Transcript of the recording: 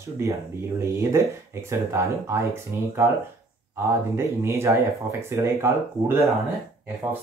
To D ആണ്. ഡിയിലുള്ള ഏത് X എടുത്താലും ആ എക്സിനേക്കാൾ, അതിന്റെ ഇമേജായ എഫ് ഓഫ് എക്സുകളേക്കാൾ കൂടുതലാണ് എഫ് ഓഫ്.